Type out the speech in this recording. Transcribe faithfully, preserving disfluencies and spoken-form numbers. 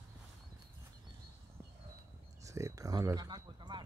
Szépen haladok.